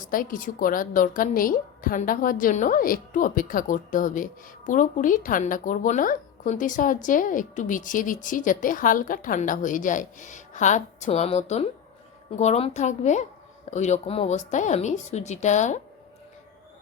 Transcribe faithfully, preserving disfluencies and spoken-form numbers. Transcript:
অবস্থায় কিছু করার দরকার নেই, ঠান্ডা হওয়ার জন্য একটু অপেক্ষা করতে হবে। পুরোপুরি ঠান্ডা করব না, খুন্তির সাহায্যে একটু বিছিয়ে দিচ্ছি যাতে হালকা ঠান্ডা হয়ে যায়, হাত ছোঁয়া মতন গরম থাকবে। ওই রকম অবস্থায় আমি সুজিটা।